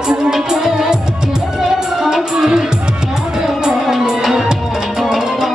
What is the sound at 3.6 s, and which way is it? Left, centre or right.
Music, centre.